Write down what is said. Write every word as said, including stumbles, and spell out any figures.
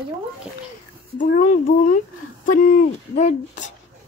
Burung-burung pen.